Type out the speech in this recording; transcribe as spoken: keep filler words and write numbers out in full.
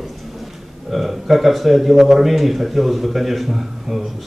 Как обстоят дела в Армении, хотелось бы, конечно,